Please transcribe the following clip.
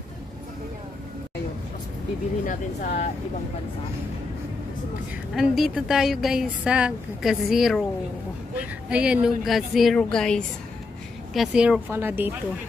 Tapos bibili natin sa ibang bansa. Andito tayo guys sa Gazero. Ayan o, Gazero guys. Gazero pala dito.